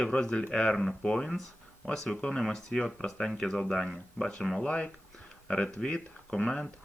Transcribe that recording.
В розділі Earn Points ось виконуємо ці от простенькі завдання. Бачимо лайк, ретвіт, комент.